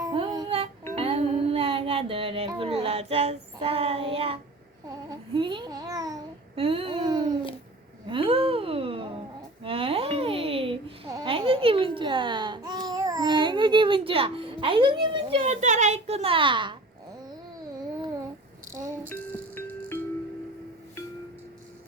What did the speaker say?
엄마가 노래 불러줬어요. 에이, 아이고 기분 좋아. 아이고 기분 좋아. 아이고 기분 좋아. 따라했구나.